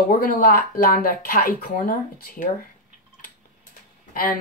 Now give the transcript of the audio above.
We're going to land at Catty Corner. It's here.